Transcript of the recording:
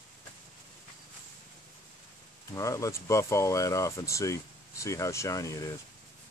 All right, let's buff all that off and see how shiny it is.